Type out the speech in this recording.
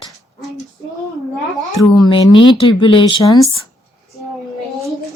And seeing that through many tribulations. Through many.